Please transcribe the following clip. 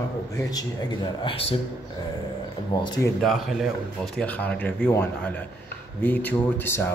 وبهيك أقدر احسب الفولتية الداخلة والفولتية الخارجة، V1 على V2 تساوي.